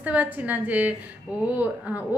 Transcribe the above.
পারছি না যে ও।